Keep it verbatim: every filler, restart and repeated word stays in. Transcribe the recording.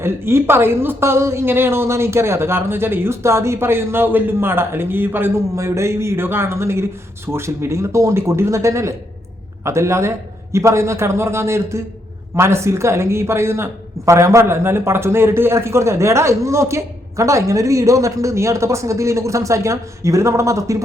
ഈ പറയുന്ന ഉസ്താദ് ഇങ്ങനെയാണോ എന്നാണ് എനിക്കറിയാത്തത്. കാരണം എന്ന് വെച്ചാൽ ഈ ഉസ്താദ് ഈ പറയുന്ന വല്ലുമ്മാട അല്ലെങ്കിൽ ഈ പറയുന്ന ഉമ്മയുടെ ഈ വീഡിയോ കാണുന്നുണ്ടെങ്കിൽ സോഷ്യൽ മീഡിയ ഇങ്ങനെ തോണ്ടിക്കൊണ്ടിരുന്നിട്ട് തന്നെയല്ലേ. അതല്ലാതെ ഈ പറയുന്ന കിടന്നുറങ്ങാൻ നേരത്ത് മനസ്സിൽക്ക് അല്ലെങ്കിൽ ഈ പറയുന്ന പറയാൻ പാടില്ല, എന്നാലും പടച്ചോ നേരിട്ട് ഇറക്കി കൊടുക്കുക, ദേടാ ഇന്ന് നോക്കിയേ കണ്ടാ ഇങ്ങനെ ഒരു വീഡിയോ വന്നിട്ടുണ്ട്, നീ അടുത്ത പ്രസംഗത്തിൽ ഇതിനെക്കുറിച്ച് സംസാരിക്കണം, ഇവർ നമ്മുടെ മതത്തിൽ.